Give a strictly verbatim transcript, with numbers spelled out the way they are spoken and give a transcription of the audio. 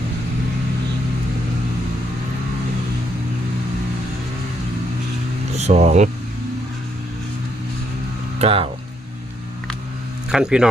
สอง เก้า ขั้นพี่น้อง